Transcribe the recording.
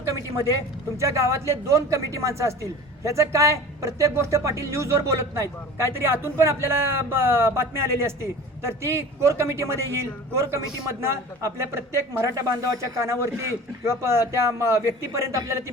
कमिटीमध्ये तुमच्या गावातले दोन कमिटी माणसं असतील. ह्याचं काय, प्रत्येक गोष्ट पाटील न्यूजवर बोलत नाहीत, काहीतरी आतून पण आपल्याला बातमी आलेली असती, तर ती कोर कमिटीमध्ये येईल. कोर कमिटीमधनं आपल्या प्रत्येक मराठा बांधवाच्या कानावरती किंवा त्या व्यक्तीपर्यंत आपल्याला ती.